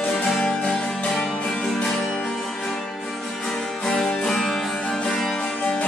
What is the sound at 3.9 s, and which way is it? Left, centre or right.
Music, centre.